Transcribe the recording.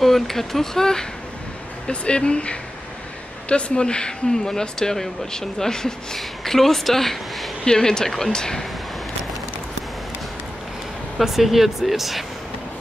Und Cartuja ist eben das Monasterium, wollte ich schon sagen, Kloster hier im Hintergrund. Was ihr hier jetzt seht.